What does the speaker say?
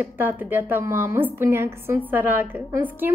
Acceptată de-a ta mamă, spunea că sunt săracă. În schimb,